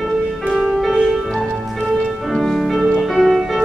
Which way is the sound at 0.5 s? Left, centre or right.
Centre.